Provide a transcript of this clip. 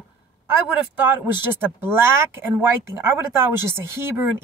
I would have thought it was just a black and white thing. I would have thought it was just a Hebrew and